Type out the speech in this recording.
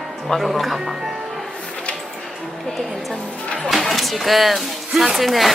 와서 그런가 봐. 그래도 괜찮네. 지금 사진을.